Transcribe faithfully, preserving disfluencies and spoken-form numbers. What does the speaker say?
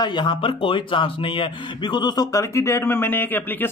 यहाँ पर कोई चांस नहीं है। Because दोस्तों कल की डेट में मैंने एक एप्लीकेशन।